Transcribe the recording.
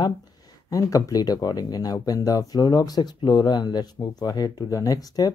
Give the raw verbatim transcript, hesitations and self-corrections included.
And complete accordingly. Now open the Flowlogs Explorer and let's move ahead to the next step.